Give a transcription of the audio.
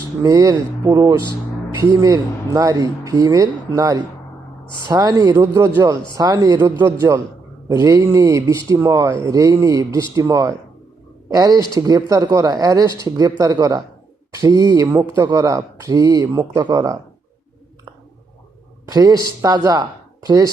Mail পুরুষ, female নারী, female নারী। Sunny রৌদ্রোজ্জ্বল, Sunny রৌদ্রোজ্জ্বল। Rainy বৃষ্টিময়, rainy বৃষ্টিময়। Arrest গ্রেপ্তার করা, অ্যারেস্ট গ্রেপ্তার করা। ফ্রি মুক্ত করা, ফ্রি মুক্ত করা। ফ্রেশ তাজা, ফ্রেশ।